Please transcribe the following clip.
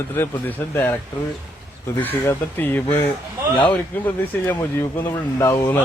പ്രതീക്ഷ ഡയറക്ടർ, പ്രതീക്ഷിക്കാത്ത ടീം. ഞാൻ ഒരിക്കലും പ്രതീക്ഷയില്ല മുജീബൊന്നും ഇവിടെ ഉണ്ടാവുമെന്ന്.